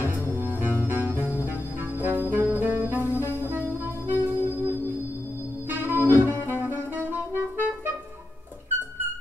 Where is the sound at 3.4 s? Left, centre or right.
Right.